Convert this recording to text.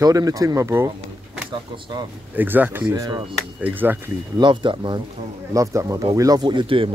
Tell them the thing, my bro. Stuck or starve. Exactly. Exactly. Love that, man. Love that, my bro. We love what you're doing, man.